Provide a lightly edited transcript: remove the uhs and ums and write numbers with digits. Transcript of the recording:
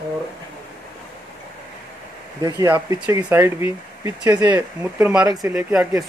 और देखिए आप पीछे की साइड भी, पीछे से मूत्र मार्ग से लेके आगे।